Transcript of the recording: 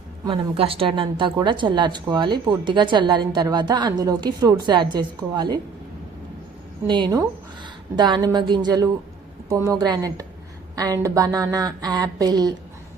మనం కస్టర్డ్ అంతా కూడా చల్లార్చుకోవాలి. పూర్తిగా చల్లారిన తర్వాత అందులోకి ఫ్రూట్స్ యాడ్ చేసుకోవాలి. నేను దానిమ్మ గింజలు, pomegranate and banana, Apple.